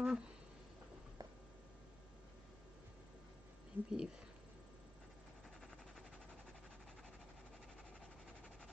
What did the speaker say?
Maybe if.